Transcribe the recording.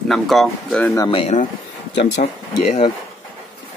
5 con, cho nên là mẹ nó chăm sóc dễ hơn.